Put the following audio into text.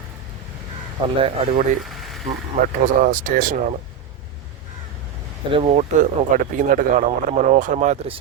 നല്ല അടിപൊളി മെട്രോ സ്റ്റേഷനാണ്. അതിന്റെ ബോട്ട് നമുക്ക് അടുപ്പിക്കുന്നതായിട്ട് കാണാം. വളരെ മനോഹരമായ ദൃശ്യം.